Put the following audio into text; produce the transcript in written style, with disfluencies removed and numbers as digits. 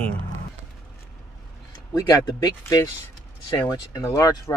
We got the big fish sandwich and the large fry.